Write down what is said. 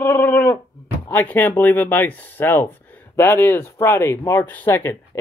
I can't believe it myself. That is Friday, March 2nd.